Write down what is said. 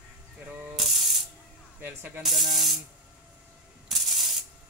Pero dahil sa ganda ng